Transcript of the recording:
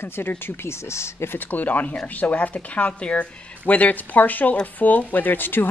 Considered two pieces if it's glued on here. So we have to count there whether it's partial or full, whether it's 200.